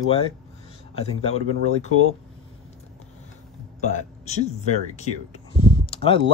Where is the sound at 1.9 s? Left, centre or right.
Left.